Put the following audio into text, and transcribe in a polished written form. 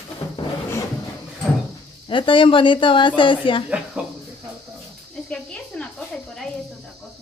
Está bien bonito, va, Cecia. Es que aquí es una cosa y por ahí es otra cosa.